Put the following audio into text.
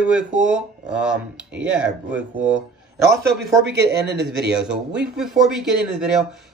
Really cool. Yeah, really cool. And also, before we get into this video,